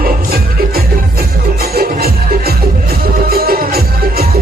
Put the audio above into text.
(no speech)